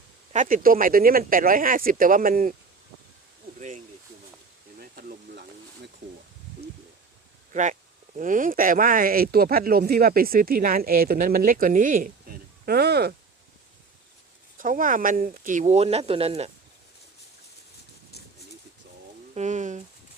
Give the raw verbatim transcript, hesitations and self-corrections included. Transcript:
ถ้าติดตัวใหม่ตัวนี้มันแปดร้อยห้าสิบแต่ว่ามัน พูดแรงดิตัวใหม่เห็นไหมพัดลมหลังแมคโครอะปี๊ดเลย ไรอืมแต่ว่าไอตัวพัดลมที่ว่าไปซื้อที่ร้านแอร์ตัวนั้นมันเล็กกว่านี้ ใช่นะ เออเขาว่ามันกี่โวลต์นะตัวนั้นน่ะ อันนี้สิบสอง อืม